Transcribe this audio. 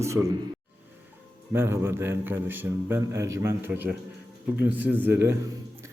Sorun. Merhaba değerli kardeşlerim, ben Ercüment Hoca. Bugün sizlere